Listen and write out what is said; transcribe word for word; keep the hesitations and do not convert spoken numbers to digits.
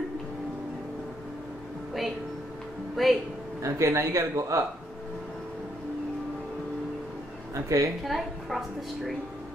Wait. Wait. Okay, now you gotta go up. Okay. Can I cross the street?